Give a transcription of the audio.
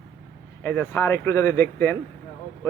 এই যে স্যার একটু যদি দেখতেন।